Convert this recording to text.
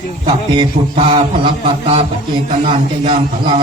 Sabbe buddhā balappattā paccekānañca yaṃ balaṃ